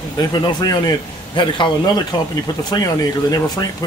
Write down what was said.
They put no Freon in. Had to call another company, put the Freon in because they never put